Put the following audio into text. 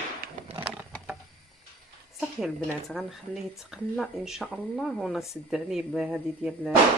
صافي البنات غنخليه يتقلى ان شاء الله ونسد عليه بهذه ديال.